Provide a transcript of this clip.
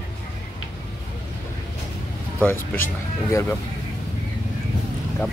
To jest pyszne, uwielbiam.